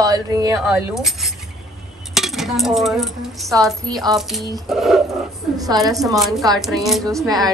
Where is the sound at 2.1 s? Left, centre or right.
Centre.